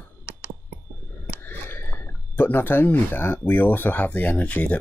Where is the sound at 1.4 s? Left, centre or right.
Left.